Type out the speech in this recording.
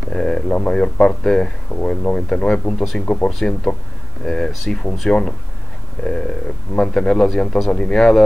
La mayor parte o el 99.5% sí funcionan. Mantener las llantas alineadas.